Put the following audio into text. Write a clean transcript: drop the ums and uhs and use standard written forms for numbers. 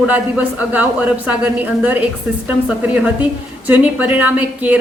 થોડા દિવસ અગાઉ અરબ સાગરની અંદર એક સિસ્ટમ સક્રિય હતી, જેની પરિણામે કેરળ.